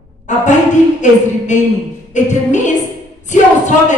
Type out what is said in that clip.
Abiding is remaining. It means sio usome.